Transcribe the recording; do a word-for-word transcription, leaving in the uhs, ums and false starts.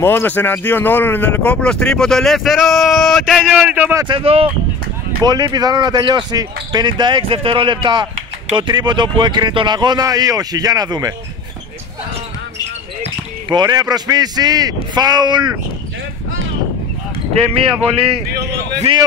Μόνος εναντίον όλων ο Νελκόπουλος, τρίποντο ελεύθερο. Τελειώνει το μάτς εδώ. Πολύ πιθανό να τελειώσει πενήντα έξι δευτερόλεπτα το τρίποντο που έκρινε τον αγώνα ή όχι. Για να δούμε. Ωραία προσποίηση, φάουλ και μία βολή, δύο.